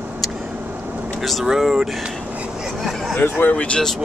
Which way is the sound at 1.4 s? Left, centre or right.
Centre.